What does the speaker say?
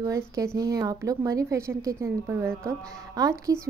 Viewers, कैसे हैं आप लोग? मरियम फैशन के चैनल पर welcome. आज की इस